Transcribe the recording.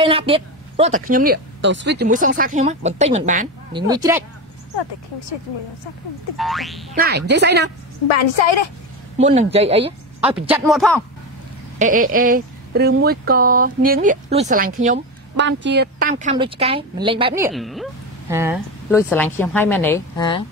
ណាទៀតព្រោះតែខ្ញុំនេះទៅស្វីតជាមួយសង្សារខ្ញុំបន្តិចមិនបាននាងមួយជ្រែក តែខ្ញុំស្វីតជាមួយសង្សារខ្ញុំបន្តិច ណែនិយាយស្អីណា បានស្អីទេ មុននឹងនិយាយអីឲ្យប្រយ័ត្នមាត់ផងអេអេអេឬមួយក៏នាងនេះលួចស្រឡាញ់ខ្ញុំបានជាតាមខំដូចឆ្កែមិនលេងបែបនេះហាលួចស្រឡាញ់ខ្ញុំហើយមែនទេហា?